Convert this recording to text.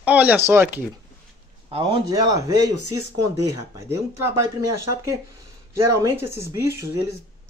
Olha só aqui. Aonde ela veio se esconder, rapaz. Deu um trabalho pra me achar, porque geralmente esses bichos, eles